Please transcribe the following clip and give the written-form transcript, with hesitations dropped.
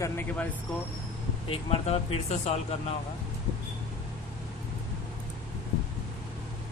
करने के बाद इसको एक मरतबा फिर से सॉल्व करना होगा।